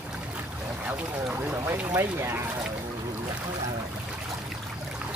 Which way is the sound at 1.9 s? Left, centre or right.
Right.